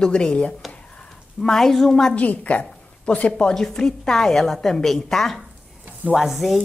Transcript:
Grelha. Mais uma dica, você pode fritar ela também, tá? No azeite.